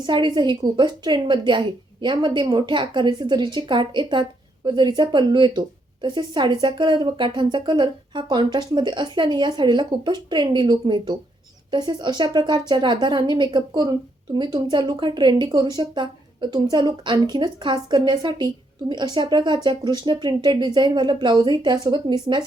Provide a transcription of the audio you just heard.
साडीजही खूपच ट्रेंडमध्ये आहे. यामध्ये मोठ्या आकाराचे जरीचे काठ येतात व जरीचा पल्लू येतो. तसेच साडीचा कलर व काठांचा कलर हा कॉन्ट्रास्टमध्ये असल्याने या साडीला खूपच ट्रेंडी लुक मिळतो. तसेच अशा प्रकारच्या राधाराणी मेकअप करून तुम्ही तुमचा लुक हा ट्रेंडी करू शकता व तुमचा लुक आणखीनच खास करण्यासाठी तुम्ही अशा प्रकारच्या कृष्ण प्रिंटेड डिझाईनवाला ब्लाऊजही त्यासोबत मिसमॅच.